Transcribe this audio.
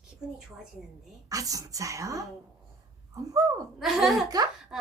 기분이 좋아지는데. 아, 진짜요? 어머, 그러니까?